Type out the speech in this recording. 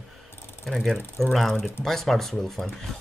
Gonna get around it. BuySmart is really fun.